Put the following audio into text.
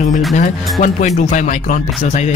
को मिलता है। 1.25 micron pixel size है।